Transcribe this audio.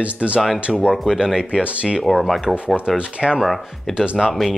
It's designed to work with an APS-C or Micro Four Thirds camera. It does not mean